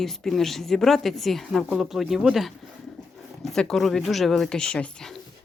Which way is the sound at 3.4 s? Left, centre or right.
Centre.